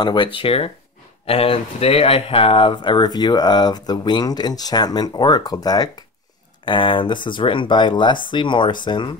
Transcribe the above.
Witch here, and today I have a review of the Winged Enchantment Oracle deck, and this is written by Leslie Morrison.